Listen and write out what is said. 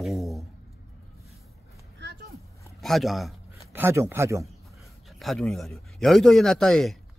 오. 파종. 파종, 아, 파종해가지고. 여의도에 놨다, 예.